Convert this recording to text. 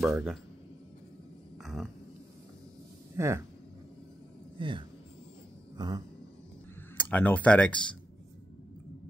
Burger. Uh-huh. Yeah. Yeah. Uh-huh. I know FedEx.